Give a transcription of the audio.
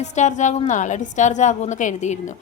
Discharge ആകും, നാളെ discharge ആകുമെന്ന് കരുതിയിരുന്നു.